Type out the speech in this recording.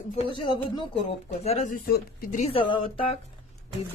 Положила в одну коробку, зараз ось підрізала отак. І